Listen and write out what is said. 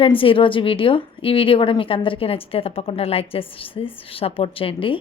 Friends, ఈరోజు video, ఈ video కూడా మీకు అందరికీ నచ్చితే తప్పకుండా లైక్ చేసి సపోర్ట్ చేయండి.